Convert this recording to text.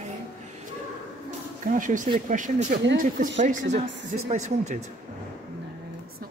Can I ask you a silly question? Is it haunted, this place? Is this place haunted? No, it's not.